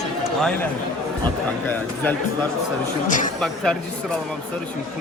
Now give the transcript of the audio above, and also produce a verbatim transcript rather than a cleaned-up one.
Aynen. At kanka ya. Güzel kızlar sarışın. Bak tercih sıralamam sarışın.